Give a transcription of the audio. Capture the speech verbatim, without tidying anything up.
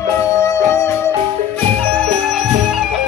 (no speech)